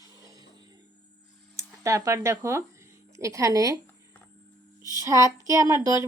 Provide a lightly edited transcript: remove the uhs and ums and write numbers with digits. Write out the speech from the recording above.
তারপর দেখো এখানে 7কে আমার 10।